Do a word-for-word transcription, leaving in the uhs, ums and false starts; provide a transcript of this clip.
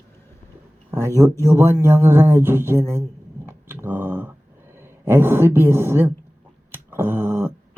아, 요, 요번 영상의 주제는 어, 에스비에스 어,